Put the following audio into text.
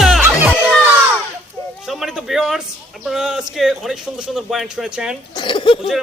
সম্মানিত ভিউয়ার্স, আপনারা আজকে অনেক সুন্দর সুন্দর বয়ান শুনেছেন। হুজুরের।